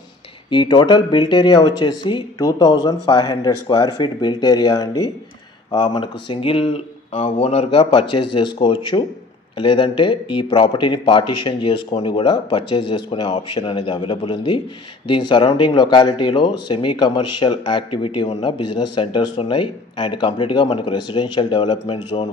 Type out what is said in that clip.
ఈ total built area వచ్చేసి 2500 square feet built area అండి. మనకు సింగిల్ ఓనర్గా పర్చేస్ చేసుకోవచ్చు, లేదంటే ఈ ప్రాపర్టీని పార్టీషన్ చేసుకొని కూడా పర్చేస్ చేసుకునే ఆప్షన్ అనేది అవైలబుల్ ఉంది. దీని సరౌండింగ్ లొకాలిటీలో semi commercial activity ఉన్న బిజినెస్ సెంటర్స్ ఉన్నాయి. అండ్ కంప్లీట్గా మనకు residential development zone.